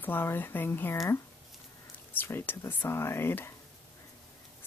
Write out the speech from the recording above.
Flower thing here. Straight to the side.